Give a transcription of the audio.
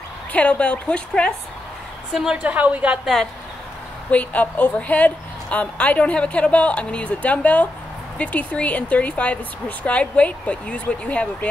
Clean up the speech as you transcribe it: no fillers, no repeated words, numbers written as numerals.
Kettlebell push press, similar to how we got that weight up overhead. I don't have a kettlebell, I'm going to use a dumbbell. 53 and 35 is the prescribed weight, but use what you have available.